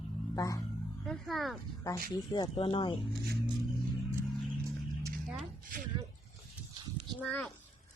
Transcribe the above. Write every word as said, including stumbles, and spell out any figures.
ไป นะครับ ไปผีเสื้อตัวน้อย ไม่.